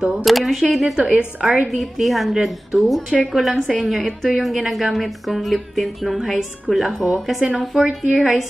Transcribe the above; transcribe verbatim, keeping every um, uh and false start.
So, yung shade nito is R D three hundred two. Share ko lang sa inyo, ito yung ginagamit kong lip tint nung high school ako. Kasi nung fourth year high